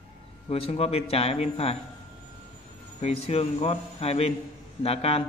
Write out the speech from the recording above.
Với xương gót bên trái bên phải, với xương gót hai bên đá can.